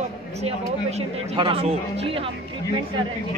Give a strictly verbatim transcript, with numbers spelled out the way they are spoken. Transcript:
से above patient है। अठारह सौ। जी, हम ट्रीटमेंट कर रहे हैं।